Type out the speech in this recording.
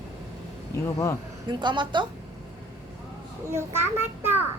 이거 봐. 눈 감았어? 눈 감았어.